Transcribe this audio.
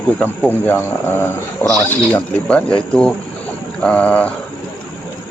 Tiga kampung yang orang asli yang terlibat iaitu.